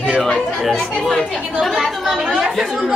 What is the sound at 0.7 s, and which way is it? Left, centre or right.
Speech, centre.